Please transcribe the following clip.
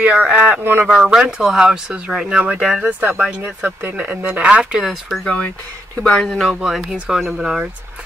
We are at one of our rental houses right now. My dad has stopped by and get something, and then after this we're going to Barnes & Noble and he's going to Menards.